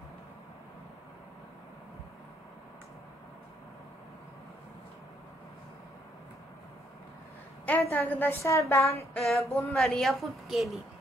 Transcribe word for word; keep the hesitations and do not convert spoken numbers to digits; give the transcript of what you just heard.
Evet arkadaşlar, ben e, bunları yapıp geleyim.